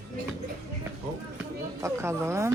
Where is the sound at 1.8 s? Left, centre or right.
Centre.